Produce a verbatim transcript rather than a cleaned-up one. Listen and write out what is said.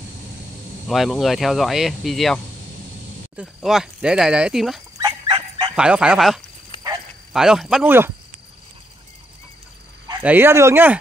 Mời mọi người theo dõi video. Rồi, để để để tìm đó. Phải rồi, phải rồi, phải rồi. Phải rồi, bắt mùi rồi. Để ý ra đường nhá.